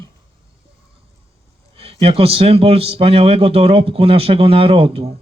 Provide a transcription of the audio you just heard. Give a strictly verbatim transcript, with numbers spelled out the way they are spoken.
Jako symbol wspaniałego dorobku naszego narodu.